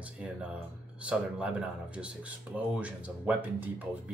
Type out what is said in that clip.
In southern Lebanon of just explosions of weapon depots.